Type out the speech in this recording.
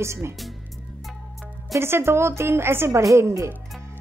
इसमें फिर से 2-3 ऐसे बढ़ेंगे।